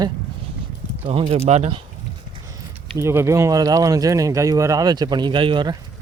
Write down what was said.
તો શું છે, બાર બીજો કોઈ ભેહું વાળા આવવાનું છે નહીં, ગાયું વાળા આવે છે, પણ એ ગાયું વાળા.